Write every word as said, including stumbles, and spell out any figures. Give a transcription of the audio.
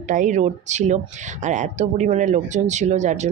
রোদ ছিল আর এত পরিমাণে লোকজন ছিল, যার জন্য।